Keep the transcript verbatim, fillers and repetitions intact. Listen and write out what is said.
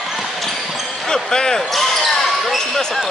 Good pass. Don't you mess up.